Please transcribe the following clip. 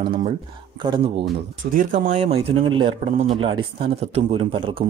നമ്മൾ കടന്നു പോകുന്നത്. സുദീർഘമായ മൈഥുനങ്ങളിൽ ഏർപ്പെടണമെന്നുള്ള അടിസ്ഥാന തത്വം പോലും പലർക്കും